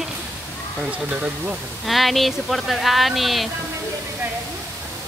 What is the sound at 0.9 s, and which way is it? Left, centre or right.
Speech, centre.